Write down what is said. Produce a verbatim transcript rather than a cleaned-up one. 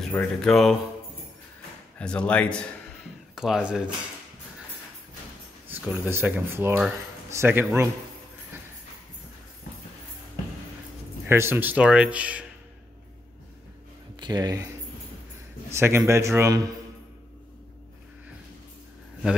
Is ready to go. Has a light, closet. Let's go to the second floor, second room. Here's some storage. Okay. Second bedroom. Another.